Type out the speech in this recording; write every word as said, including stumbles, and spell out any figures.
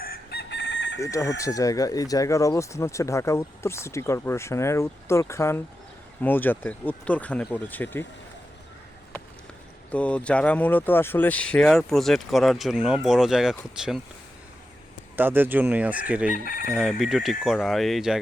এটা হচ্ছে জায়গা। এই জায়গার অবস্থান হচ্ছে ঢাকা উত্তর সিটি কর্পোরেশনের উত্তরখান মৌজাতে, উত্তরখানে পড়েছে এটি। তো যারা মূলত আসলে শেয়ার প্রজেক্ট করার জন্য বড় জায়গা খুঁজছেন, তাদের জন্যই আজকের এই ভিডিওটি করা। এই জায়গা।